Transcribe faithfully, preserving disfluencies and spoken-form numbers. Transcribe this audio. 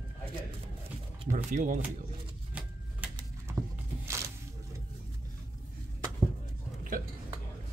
Put a field on the field. Good.